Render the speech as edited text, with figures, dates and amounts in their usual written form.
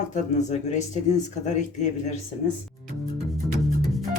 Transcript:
Tadınıza göre istediğiniz kadar ekleyebilirsiniz.